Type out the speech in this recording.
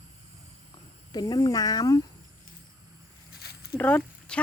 เป๋นน้ำๆ รสช